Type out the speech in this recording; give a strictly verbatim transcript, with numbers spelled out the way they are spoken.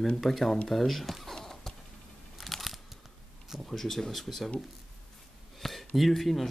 Même pas quarante pages. Bon, après, je sais pas ce que ça vaut. Ni le film, hein.